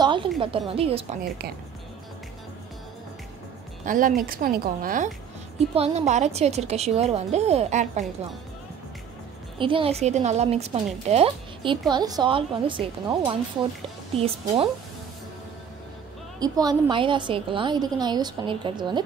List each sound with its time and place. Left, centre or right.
0.0 s a sound: centre
0.4 s a woman's voice: right
3.8 s a woman's voice: right
9.6 s a woman's voice: centre
16.3 s a woman's voice: centre